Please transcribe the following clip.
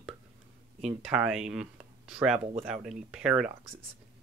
In time travel without any paradoxes.